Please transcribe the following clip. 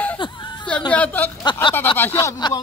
Sẹ́mi àtàtàtà ṣé àbí wọn.